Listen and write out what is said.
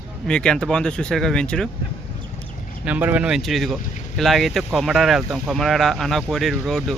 మీకు ఎంత బాగుందో చూసారుగా venture, number 1 venture. ఇదిగో ఇలాగైతే కొమరాడ వెళ్తాం, కొమరాడ అనాకోడేరు రోడ్డు.